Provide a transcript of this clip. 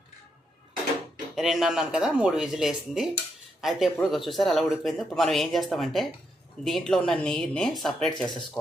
2 అన్నాను కదా, 3 విజిల్ వేసింది. అయితే ఇప్పుడు చూసారు అలా ఉడికిపోయింది. ఇప్పుడు మనం ఏం చేస్తామంటే దీంట్లో ఉన్న నీరుని సపరేట్ చేసేసుకోవాలి.